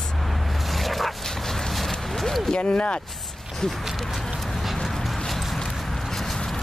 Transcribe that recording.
You're nuts.